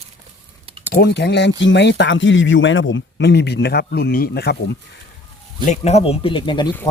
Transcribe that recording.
ทนแข็งแรงจริงไหมตามที่รีวิวไหมนะผมไม่มีบินนะครับ รุ่นนี้นะครับผม เหล็กนะครับผมเป็นเหล็กแมงกานีส